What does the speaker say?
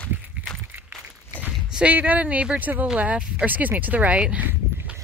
So you got a neighbor to the left, or excuse me, to the right.